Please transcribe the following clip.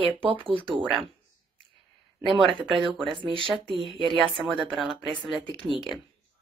Je pop kultura. Ne morate predugo razmišljati jer ja sam odabrala predstavljati knjige.